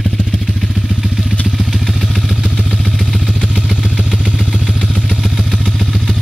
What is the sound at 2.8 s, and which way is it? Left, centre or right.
Vehicle, centre.